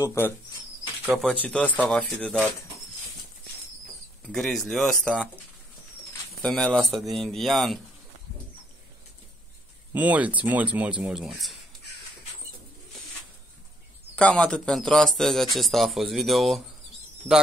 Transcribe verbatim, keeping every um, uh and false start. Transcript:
Super. Căpăcitul ăsta va fi de dat. Grizzly ăsta. Femela asta de indian. Mulți, mulți, mulți, mulți, mulți. Cam atât pentru astăzi. Acesta a fost video. Dacă